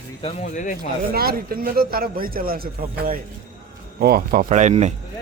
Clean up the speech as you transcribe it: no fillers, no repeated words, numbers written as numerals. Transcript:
અરે ના, રિટર્ન માં તો તારો ભાઈ ચલાવશે ફફડાઈ. ઓ ફફડાય નહીં.